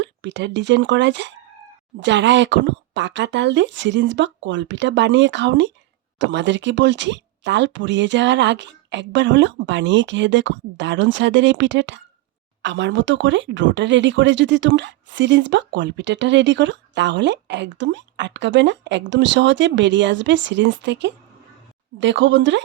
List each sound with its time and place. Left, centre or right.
0.0 s speech: right